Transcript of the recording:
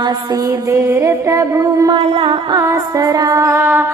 दे रे प्रभू मला आसरा.